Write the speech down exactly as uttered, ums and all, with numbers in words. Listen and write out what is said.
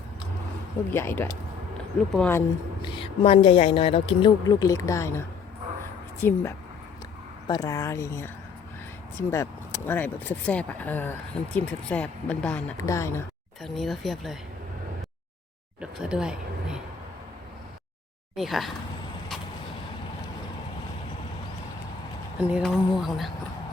ลูกใหญ่ด้วย ลูกประมาณ มันใหญ่ๆหน่อย เรากินลูกลูกเล็กได้นะ จิ้มแบบ ปลาร้าอะไรเงี้ย จิ้มแบบอะไรแบบแซ่บๆอ่ะเออน้ำจิ้มแซ่บๆบานๆอ่ะได้นะทางนี้ก็เพียบเลย ดกซะด้วยนี่ นี่ค่ะ อันนี้ก็มะม่วงนะ